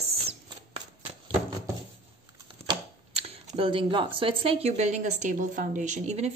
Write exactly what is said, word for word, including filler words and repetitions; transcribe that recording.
Building blocks. So it's like you're building a stable foundation. Even if